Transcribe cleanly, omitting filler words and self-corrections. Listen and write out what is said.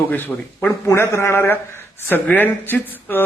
जोगेश्वरी, पण पुण्यात राहणाऱ्या सगळ्यांचीच.